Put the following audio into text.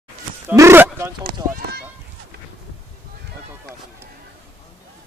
Don't talk till I finish, right? Don't talk till I finish.